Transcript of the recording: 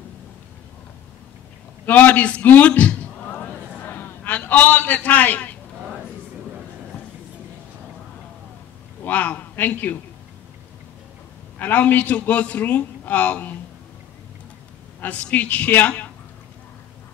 God is good and all the time. Wow, thank you. Allow me to go through a speech here.